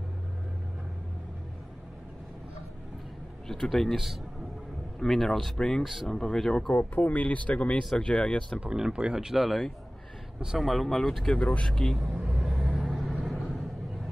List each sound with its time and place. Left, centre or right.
3.4 s speech: centre
3.9 s speech: centre
6.7 s speech: left
8.5 s speech: centre
10.6 s speech: centre
11.3 s speech: left
11.6 s speech: centre
12.0 s vehicle: centre
12.8 s vehicle: centre